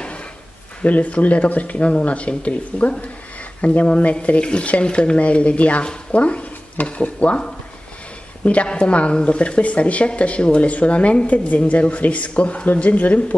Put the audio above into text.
Io le frullerò perché non ho una centrifuga. Andiamo a mettere i 100 ml di acqua, ecco qua. Mi raccomando, per questa ricetta ci vuole solamente zenzero fresco. Lo zenzero in